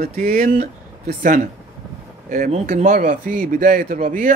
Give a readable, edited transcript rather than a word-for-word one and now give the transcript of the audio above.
مرتين في السنة، ممكن مرة في بداية الربيع.